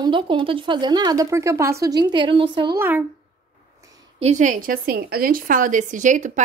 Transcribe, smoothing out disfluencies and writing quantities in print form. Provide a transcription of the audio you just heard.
Não dou conta de fazer nada, porque eu passo o dia inteiro no celular. E, gente, assim, a gente fala desse jeito,